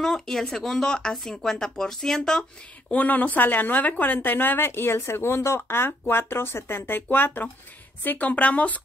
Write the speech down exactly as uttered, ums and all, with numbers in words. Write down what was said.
Y el segundo a cincuenta por ciento. Uno nos sale a nueve cuarenta y nueve y el segundo a cuatro setenta y cuatro. Si compramos